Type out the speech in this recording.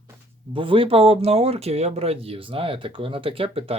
Бо випало б на орків, я б радів, знаєте, коли на таке питання.